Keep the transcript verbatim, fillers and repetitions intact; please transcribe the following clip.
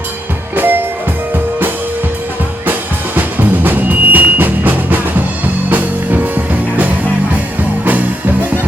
(no speech)